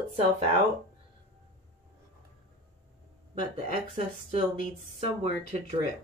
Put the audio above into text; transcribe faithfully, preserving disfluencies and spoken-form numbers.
Itself out, but the excess still needs somewhere to drip.